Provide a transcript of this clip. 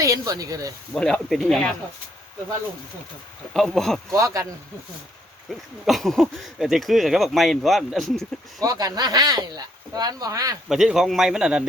เห็นบ่นี่ก็เลย บ่แล้วเป็นอีหยัง แม่น เป็นว่าลุง เอาบ่ กอกัน แต่คือกันกับบักไม้นั่นบ่ กอกันฮ่าๆ นี่แหละ ตอนบ่ฮ่า บัดนี้ของใหม่มันอันนั้น